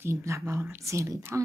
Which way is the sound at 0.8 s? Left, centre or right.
Right.